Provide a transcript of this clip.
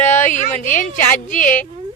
ही म्हणजे यांची आजी आहे.